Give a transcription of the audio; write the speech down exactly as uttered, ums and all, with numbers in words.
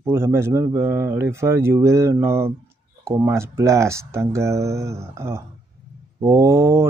Sepuluh sampai sembilan river you will nol koma sebelas tanggal oh oh.